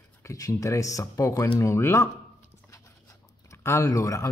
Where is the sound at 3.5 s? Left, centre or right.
Left.